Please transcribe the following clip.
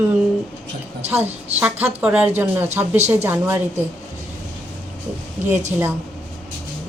সাক্ষাৎ করার জন্য 26শে জানুয়ারিতে গিয়েছিলাম।